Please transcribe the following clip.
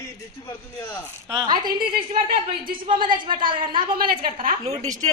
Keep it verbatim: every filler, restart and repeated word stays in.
దిష్టి పడుతుంది కదా. అయితే ఇంటికి దిష్టి పడితే దిష్టి బొమ్మ తెచ్చి పెట్టాలి కానీ నా బొమ్మ తెచ్చి కడతారా? నువ్వు దిష్టి.